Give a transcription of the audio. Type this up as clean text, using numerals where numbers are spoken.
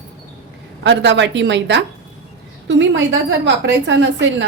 अर्धा वाटी मैदा. तुम्ही मैदा जर वापरायचा नसेल ना.